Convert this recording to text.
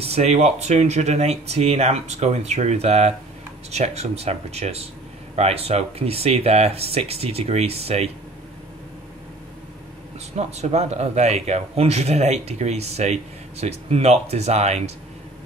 See what, 218 amps going through there. Let's check some temperatures. Right, so can you see there, 60 degrees C. It's not so bad. Oh, there you go, 108 degrees C. So it's not designed.